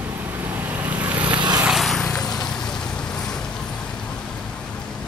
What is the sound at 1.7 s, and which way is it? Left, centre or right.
Vehicle, centre.